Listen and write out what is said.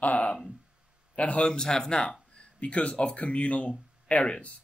that homes have now because of communal areas.